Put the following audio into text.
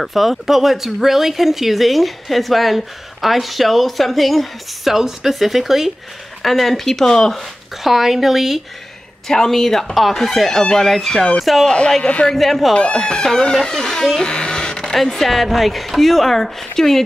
Hurtful. But what's really confusing is when I show something so specifically and then people kindly tell me the opposite of what I've shown. So like, for example, someone messaged me and said like, you are doing a